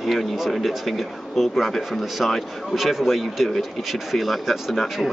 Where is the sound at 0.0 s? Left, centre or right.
Centre.